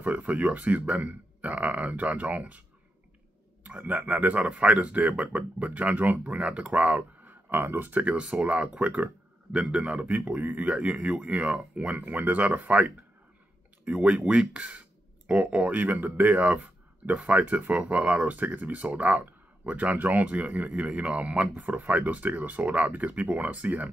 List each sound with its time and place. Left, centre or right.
0.0 s speech: right
3.6 s speech: right
7.4 s speech: right